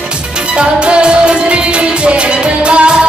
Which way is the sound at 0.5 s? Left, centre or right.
Right.